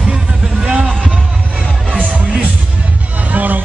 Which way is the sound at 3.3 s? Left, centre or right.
Right.